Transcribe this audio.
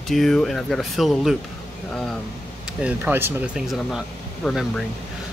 Do, and I've got to fill the loop, and probably some other things that I'm not remembering.